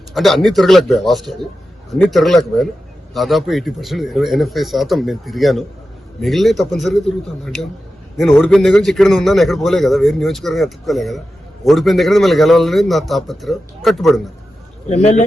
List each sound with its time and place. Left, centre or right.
0.1 s a man's voice: centre
14.8 s speech: left